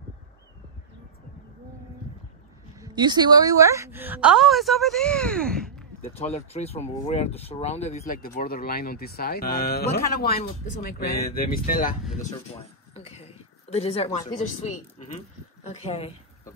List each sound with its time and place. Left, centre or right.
2.8 s a woman's voice: centre
6.0 s speech: centre
12.2 s a sound: centre
14.6 s speech: left